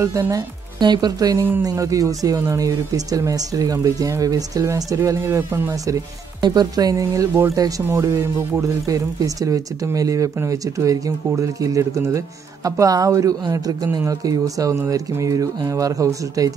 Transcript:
അതുപോലെ തന്നെ sniper training നിങ്ങൾക്ക് യൂസ് ചെയ്യാവുന്നതാണ് ഈ ഒരു pistol mastery complete ചെയ്യാൻ. പിസ്റ്റൽ മാസ്റ്ററി അല്ലെങ്കിൽ weapon mastery. Sniper ട്രെയിനിങ്ങിൽ bolt action mode വരുമ്പോൾ കൂടുതൽ പേരും പിസ്റ്റൽ വെച്ചിട്ടും മെലി വെപ്പൺ വെച്ചിട്ടുമായിരിക്കും കൂടുതൽ കില്ലെടുക്കുന്നത്. അപ്പോൾ ആ ഒരു ട്രിക്ക് നിങ്ങൾക്ക് യൂസ് ആവുന്നതായിരിക്കും ഈ ഒരു വാർ ഹൗസ്.